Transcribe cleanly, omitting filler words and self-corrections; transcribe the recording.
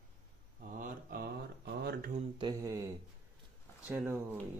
और ढूंढते हैं। चलो।